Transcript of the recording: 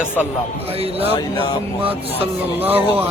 সাল্লাম। I love Muhammad সাল্লাল্লাহু।